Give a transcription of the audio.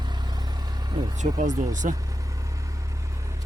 Evet, çok az da olsa.